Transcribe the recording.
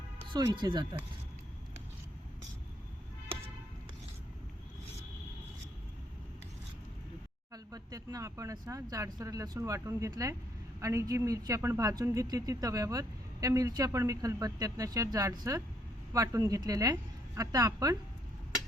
सोयीचे जातात. खलबत्त्यातनं आपण असा जाडसर लसूण वाटून घेतला आहे आणि जी मिरची आपण भाजून घेतली ती तव्यावर, त्या मिरच्या पण मी खलबत्त्यातनं अशा जाडसर वाटून घेतलेल्या आहे. आता आपण